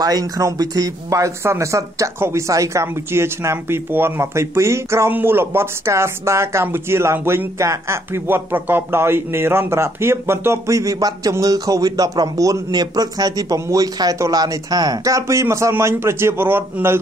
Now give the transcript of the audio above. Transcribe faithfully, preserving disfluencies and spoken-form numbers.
លែងក្នុងពិធីបើកសន្និសីទចក្ខុវិស័យកម្ពុជាឆ្នាំពីរពាន់ម្ភៃពីរ ក្រោមមូលបទការស្ដារកម្ពុជាឡើងវិញ ការអភិវឌ្ឍប្រកបដោយនិរន្តរភាព បន្ទាប់ពីវិបត្តិជំងឺ កូវីដដប់ប្រាំបួន នាព្រឹកថ្ងៃទីប្រាំមួយខែតុលានេះថា កាលពីម្សិលមិញ ប្រជាពលរដ្ឋនៅ